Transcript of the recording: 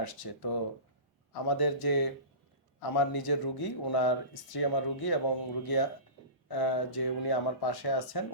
আসছে। তো আমাদের যে আমার নিজের রুগী, ওনার স্ত্রী আমার রুগী এবং রুগী যে উনি আমার পাশে আছেন।